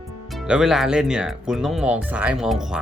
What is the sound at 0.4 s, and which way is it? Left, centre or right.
Speech, centre.